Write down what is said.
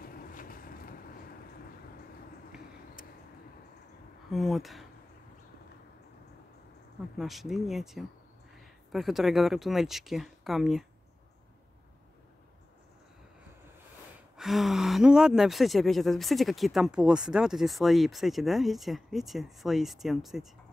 Вот. Вот наши линии эти, про которые я говорю, туннельчики, камни. Ну ладно, посмотрите опять это, посмотрите, какие там полосы, да, вот эти слои, посмотрите, да, видите, видите, слои стен, посмотрите.